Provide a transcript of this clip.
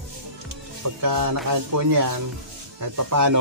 Pagka nakain po niyan, kahit papano,